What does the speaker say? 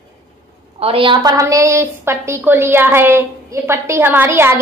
और यहाँ पर हमने इस पट्टी को लिया है। ये पट्टी हमारी आगे।